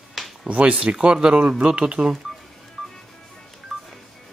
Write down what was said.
Voice recorderul, Bluetooth-ul.